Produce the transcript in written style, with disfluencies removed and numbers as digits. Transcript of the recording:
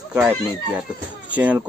Subscribe नहीं किया तो चैनल को।